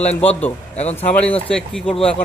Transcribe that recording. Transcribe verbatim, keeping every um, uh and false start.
Line বদ্ধ, এখন suffering হচ্ছে, কী করবো এখন?